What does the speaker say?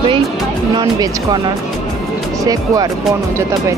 Non veg corner, सेकुवाहरू पाउनुहुन्छ तपाईँहरूले।